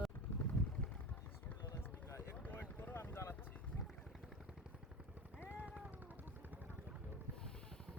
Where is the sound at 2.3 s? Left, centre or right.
Left.